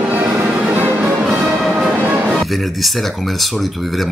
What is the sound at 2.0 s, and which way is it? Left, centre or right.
Music, right.